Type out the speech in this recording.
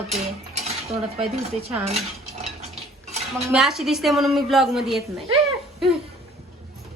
होते, तोंडात पाय धुते छान. मग मी अशी दिसते म्हणून मी ब्लॉग मध्ये येत नाही.